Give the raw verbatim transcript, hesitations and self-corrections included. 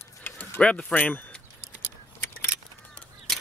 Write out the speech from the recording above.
Grab the frame.